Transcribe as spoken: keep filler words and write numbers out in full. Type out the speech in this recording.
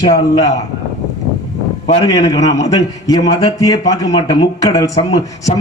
அல்லாஹ். பாருங்க, எனக்கு நான் மதம் என் மதத்தையே பார்க்க மாட்டேன். முக்கடல் சம்ம.